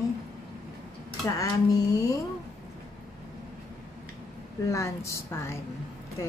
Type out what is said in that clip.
Sa aming lunch time.